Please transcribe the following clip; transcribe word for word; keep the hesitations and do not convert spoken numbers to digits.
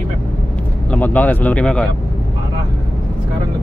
Remap. Lemot banget ya sebelum remap ya? Parah. Sekarang.